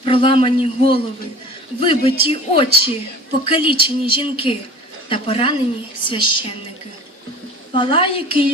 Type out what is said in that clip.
Проламані голови, вибиті очі, покалічені жінки та поранені священники. Палає Київ.